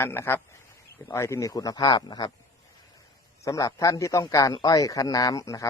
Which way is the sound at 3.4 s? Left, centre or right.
Left.